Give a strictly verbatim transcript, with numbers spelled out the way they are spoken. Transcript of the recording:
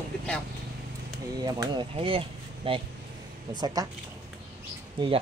Tiếp theo thì mọi người thấy đây, mình sẽ cắt như vậy.